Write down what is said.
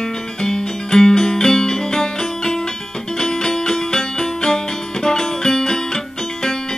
(no speech)